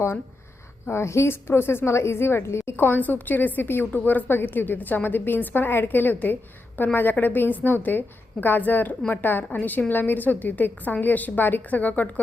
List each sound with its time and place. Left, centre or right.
0.9 s a woman's voice: left
2.7 s a woman's voice: left